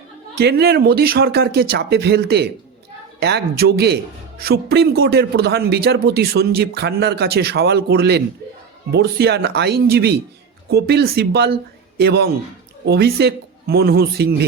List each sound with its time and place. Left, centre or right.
0.3 s a man's voice: right